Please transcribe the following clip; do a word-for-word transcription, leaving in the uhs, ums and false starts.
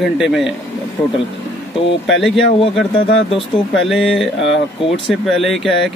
घंटे में टोटल। तो पहले क्या हुआ करता था दोस्तों, पहले कोविड से पहले क्या है।